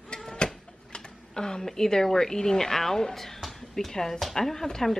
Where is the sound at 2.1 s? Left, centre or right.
Centre.